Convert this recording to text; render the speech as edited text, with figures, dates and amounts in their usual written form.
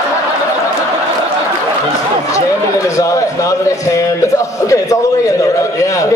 He's jammed it in his eye. It's not in his hand. Okay, it's all the way in though, right? Yeah.